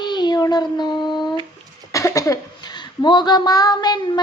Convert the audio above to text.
ഉണർന്നു. മുഖമാമെൻ.